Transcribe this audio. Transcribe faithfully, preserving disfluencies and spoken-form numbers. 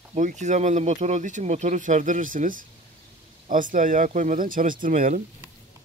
Bu iki zamanlı motor olduğu için motoru sardırırsınız. Asla yağ koymadan çalıştırmayalım.